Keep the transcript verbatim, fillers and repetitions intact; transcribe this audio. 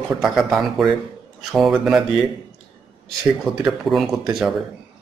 টাকা দান করে সমবেদনা দিয়ে সেই ক্ষতিটা পূরণ করতে যাবে।